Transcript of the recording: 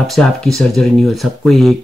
से आपकी सर्जरी नहीं हो, सबको एक।